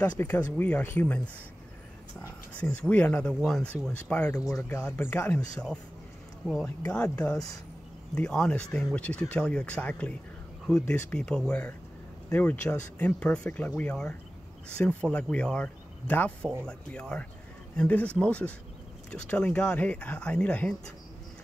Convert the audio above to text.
That's because we are humans. Since we are not the ones who inspired the Word of God, but God Himself, well, God does the honest thing, which is to tell you exactly who these people were. They were just imperfect like we are, sinful like we are, doubtful like we are. And this is Moses just telling God, hey, I need a hint.